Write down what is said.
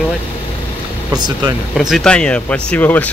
Процветания. Процветания, спасибо большое.